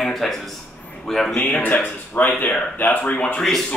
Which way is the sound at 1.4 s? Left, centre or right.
Left.